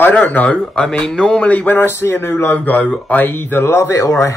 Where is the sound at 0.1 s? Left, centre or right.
Left.